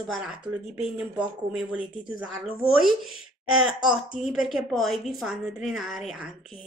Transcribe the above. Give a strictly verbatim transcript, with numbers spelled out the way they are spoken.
Barattolo, dipende un po' come volete usarlo voi. Eh, ottimi perché poi vi fanno drenare anche.